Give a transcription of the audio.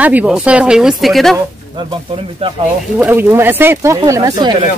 بيبقى قصير high waist كده. ده البنطلون بتاعها اهو. حلو قوي. ومقاسات صح ولا مقاس واحد؟